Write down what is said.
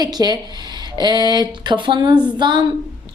Ki kafanızdan.